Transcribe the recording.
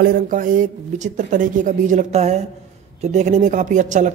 काले रंग का एक विचित्र तरीके का बीज लगता है जो देखने में काफ़ी अच्छा लगता।